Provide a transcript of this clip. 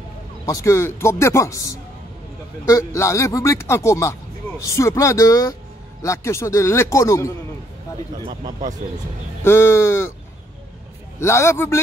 Paske twòp depans. La République en coma sur le plan de la question de l'économie. La République.